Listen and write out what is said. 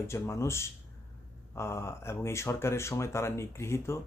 একজন মানুষ এবং এই সরকারের সময় তারা নিগৃহীত।